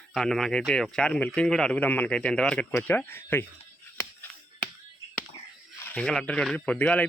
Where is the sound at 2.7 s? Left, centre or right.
Left.